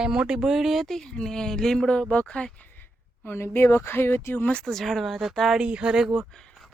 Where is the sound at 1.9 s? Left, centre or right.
Centre.